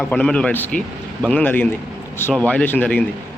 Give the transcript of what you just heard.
Fundamental రైట్స్కి భంగం కలిగింది. So violation జరిగింది.